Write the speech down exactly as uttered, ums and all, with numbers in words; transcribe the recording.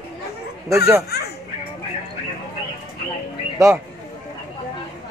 Dojjo. Da.